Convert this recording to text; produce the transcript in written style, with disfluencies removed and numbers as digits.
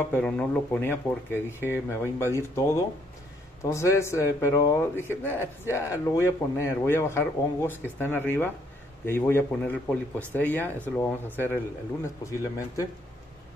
Pero no lo ponía porque dije me va a invadir todo. Entonces, pero dije, pues ya lo voy a poner, voy a bajar hongos que están arriba y ahí voy a poner el pólipo estrella. Eso lo vamos a hacer el lunes posiblemente.